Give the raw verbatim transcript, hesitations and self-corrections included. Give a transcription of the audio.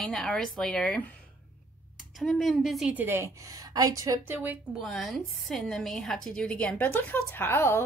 Nine hours later. Kind of been busy today. I tripped a wick once and I may have to do it again. But look how tall.